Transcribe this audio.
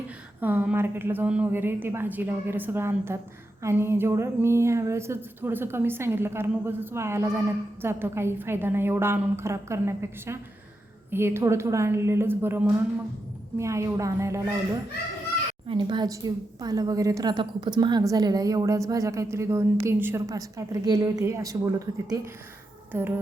मार्केटला जाऊन वगैरे ते भाजीला वगैरे सगळं आणतात. आणि जेवढं मी ह्यावेळेसच थोडंसं कमीच सांगितलं, कारण उगाचच वायाला जाण्यात जातं, काही फायदा नाही एवढं आणून खराब करण्यापेक्षा हे थोडं थोडं आणलेलंच बरं, म्हणून मग मी एवढं आणायला लावलं. आणि भाजीपाला वगैरे तर आता खूपच महाग झालेला आहे. एवढ्याच भाज्या काहीतरी 200-300 रुपये असे काहीतरी गेले होते असे बोलत होते ते. तर.